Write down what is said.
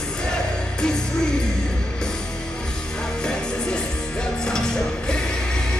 Set me free. I can't resist the touch of